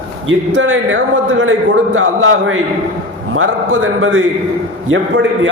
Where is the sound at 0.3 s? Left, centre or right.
Right.